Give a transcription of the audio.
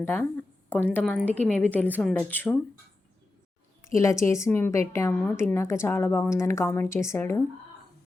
కొంతమందికి మేబీ తెలిసి ఉండొచ్చు. ఇలా చేసి మేము పెట్టాము, తిన్నాక చాలా బాగుందని కామెంట్ చేశాడు.